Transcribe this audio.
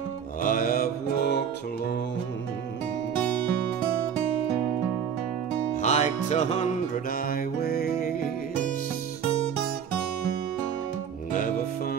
I have walked alone, hiked 100 highways, never found.